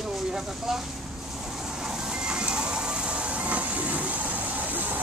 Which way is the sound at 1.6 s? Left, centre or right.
Centre.